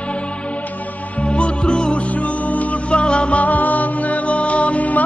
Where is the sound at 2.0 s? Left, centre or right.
Left.